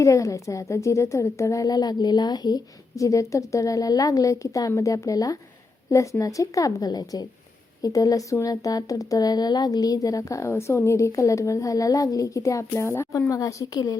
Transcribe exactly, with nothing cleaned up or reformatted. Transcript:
जिरं घालायचं आहे. आता जिरं तडतडायला लागलेलं आहे. जिरं तडतडायला लागलं की त्यामध्ये आपल्याला लसणाचे काप घालायचे आहेत. इथं लसूण आता तडतडायला लागली, जरा का सोनेरी कलरवर झायला लागली की ते आपल्याला आपण मगाशी केलेलं.